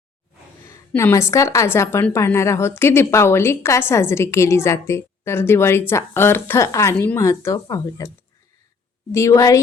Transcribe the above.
नमस्कार, आज आपण पाहणार आहोत की दीपावली का साजरी केली जाते. तर दिवाळीचा अर्थ आणि महत्त्व पाहूयात. दिवाळी.